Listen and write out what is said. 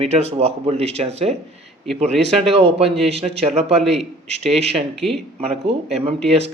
Metres walkable డిస్టెన్సే. ఇప్పుడు రీసెంట్గా open చేసిన చర్లపల్లి స్టేషన్కి మనకు ఎంఎంటీఎస్.